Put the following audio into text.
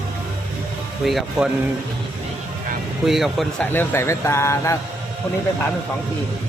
คุยกับคนใส่เริ่มใส่แว่นตาแล้วคนนี้ไป3-2 ปี